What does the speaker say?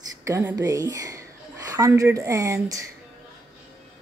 It's going to be 100 and